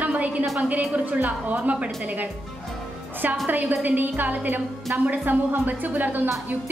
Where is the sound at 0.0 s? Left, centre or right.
Right.